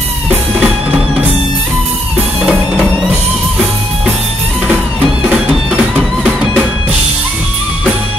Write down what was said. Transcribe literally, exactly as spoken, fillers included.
(no speech)